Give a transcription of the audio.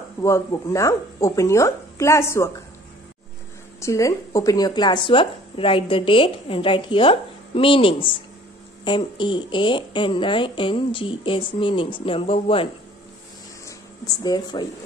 Workbook. Now open your classwork. Children, open your classwork, write the date and write here meanings. MEANINGS, meanings. Number 1. It's there for you.